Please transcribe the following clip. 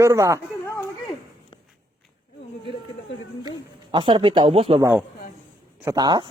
Sure ba? Asar pita ubos babaw? Sa taas?